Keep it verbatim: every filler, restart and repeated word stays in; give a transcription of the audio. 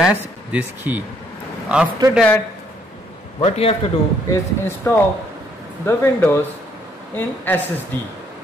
Press this key. After that, what you have to do is install the Windows in S S D.